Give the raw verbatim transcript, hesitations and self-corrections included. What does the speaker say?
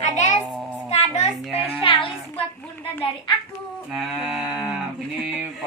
Ada kado spesialis buat Bunda dari aku. Nah, ini.